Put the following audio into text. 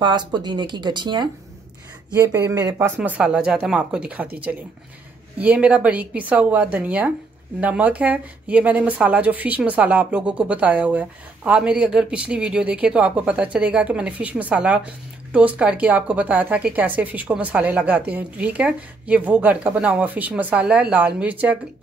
पास पुदीने की गठियाँ हैं। ये पे मेरे पास मसाला जाता है, मैं आपको दिखाती चली। ये मेरा बारीक पिसा हुआ धनिया, नमक है। ये मैंने मसाला जो फ़िश मसाला आप लोगों को बताया हुआ है, आप मेरी अगर पिछली वीडियो देखें तो आपको पता चलेगा कि मैंने फ़िश मसाला टोस्ट करके आपको बताया था कि कैसे फ़िश को मसाले लगाते हैं, ठीक है। ये वो घर का बना हुआ फ़िश मसाला है। लाल मिर्च है।